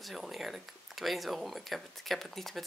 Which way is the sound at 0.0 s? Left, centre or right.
Centre.